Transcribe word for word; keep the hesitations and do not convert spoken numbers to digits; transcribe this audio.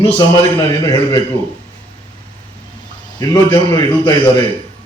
ಇನ್ನೂ ಸಮಾಜಕ್ಕೆ ನಾನು ಏನೋ ಹೇಳಬೇಕು, ಎಲ್ಲೋ ಜನರು ಎಡುತ್ತಾ ಇದ್ದಾರೆ.